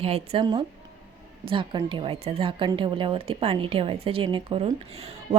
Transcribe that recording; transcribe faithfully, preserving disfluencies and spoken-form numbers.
घ्यायचं, मग झाकण ठेवायचं. झाकण ठेवल्यावरती पाणी ठेवायचं, जेणेकरून.